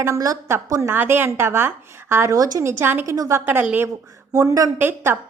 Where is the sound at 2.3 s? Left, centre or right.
Right.